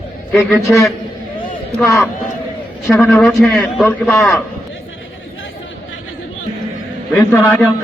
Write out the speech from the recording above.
Kick দিচ্ছেন club, সেখানে রয়েছেন goalkeeper mister ideal.